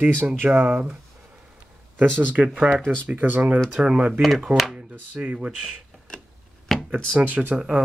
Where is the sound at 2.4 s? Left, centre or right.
Centre.